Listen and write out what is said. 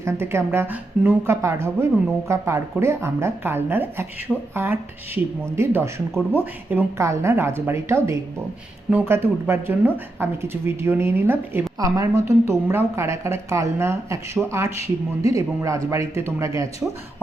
এখান থেকে আমরা নৌকা পার হব এবং নৌকা পার করে আমরা কালনার 108 শিব মন্দির দর্শন করব এবং কালনা রাজবাড়িটাও দেখব। নৌকাতে উঠবার জন্য আমি কিছু ভিডিও নিয়ে নিলাম এবং আমার মতন তোমরাও কারা কারা কালনা 108 শিব মন্দির এবং রাজবাড়িতে তোমরা গেছো।